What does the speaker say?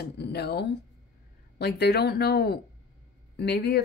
know. Like, they don't know. Maybe if